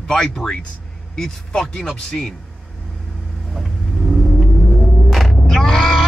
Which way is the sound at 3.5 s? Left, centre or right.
Centre.